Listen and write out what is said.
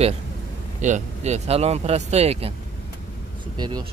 Yo'q, salon простой ekan. Superga.